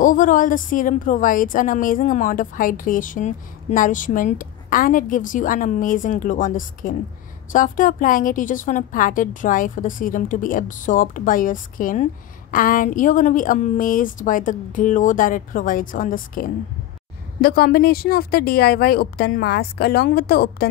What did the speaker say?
Overall, the serum provides an amazing amount of hydration, nourishment, and it gives you an amazing glow on the skin. So after applying it, you just want to pat it dry for the serum to be absorbed by your skin, and you're going to be amazed by the glow that it provides on the skin. The combination of the DIY Ubtan mask along with the Ubtan